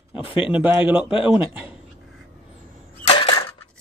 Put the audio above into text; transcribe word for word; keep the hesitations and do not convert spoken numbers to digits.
That'll fit in the bag a lot better, won't it?